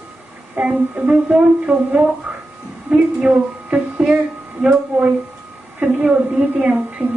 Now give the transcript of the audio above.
And we want to walk with you, to hear your voice, to be obedient to